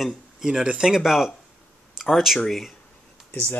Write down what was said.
And the thing about archery is